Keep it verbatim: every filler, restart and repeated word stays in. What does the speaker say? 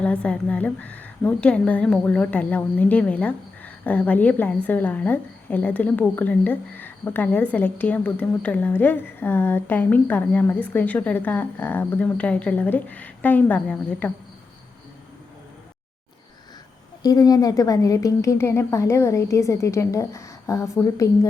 Colours ആയിരുന്നാലും നൂറ്റി അൻപതിന് മുകളിലോട്ടല്ല ഒന്നിന്റെയും വില. വലിയ പ്ലാന്റ്സുകളാണ്, എല്ലാത്തിലും പൂക്കളുണ്ട്. അപ്പോൾ കളർ സെലക്ട് ചെയ്യാൻ ബുദ്ധിമുട്ടുള്ളവർ ടൈമിംഗ് പറഞ്ഞാൽ മതി. സ്ക്രീൻഷോട്ട് എടുക്കാൻ ബുദ്ധിമുട്ടായിട്ടുള്ളവർ ടൈം പറഞ്ഞാൽ മതി കേട്ടോ. ഇത് ഞാൻ നേരത്തെ പറഞ്ഞില്ലേ, പിങ്കിന്റെ തന്നെ പല വെറൈറ്റീസ് എത്തിയിട്ടുണ്ട്. Full pink.